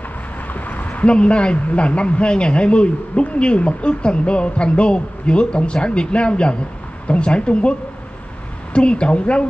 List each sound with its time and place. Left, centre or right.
0.5 s a sound: left
1.1 s speech: left
8.7 s speech: left